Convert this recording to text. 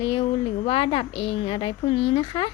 ร็ว หรือว่าดับเองอะไรพวกนี้นะคะ